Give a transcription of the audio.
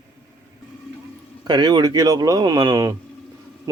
Curry ఉడికే లోపల మనం.